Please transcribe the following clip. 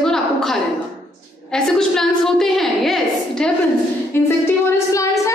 और आपको खा लेगा। ऐसे कुछ प्लांट्स होते हैं। Yes, it happens. Insectivorous plants.